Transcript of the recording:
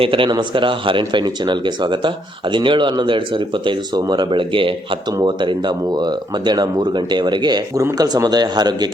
ಸ್ನೇಹಿತರೆ ನಮಸ್ಕಾರ, RN5 news ಚಾನಲ್ಗೆ ಸ್ವಾಗತ. 17-11-2025 ಸೋಮವಾರ ಬೆಳಗ್ಗೆ 10:30ರಿಂದ ಮಧ್ಯಾಹ್ನ 3 ಗಂಟೆಯವರೆಗೆ ಗುರುಮಠಕಲ್ ಸಮುದಾಯ ಆರೋಗ್ಯ.